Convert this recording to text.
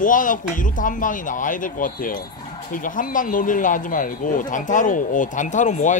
모아놓고 2루타 한 방이 나와야 될 것 같아요. 그러니까 한 방 노릴라 하지 말고 단타로 모아야.